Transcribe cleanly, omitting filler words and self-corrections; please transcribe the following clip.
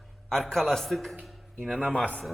Arka lastik inanamazsınız.